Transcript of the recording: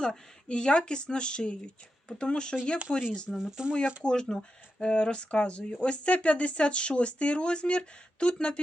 І якісно шиють. Тому що є по-різному, тому я кожну розказую. Ось це 56 розмір. Тут на